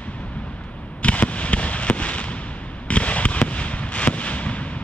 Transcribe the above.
(no speech)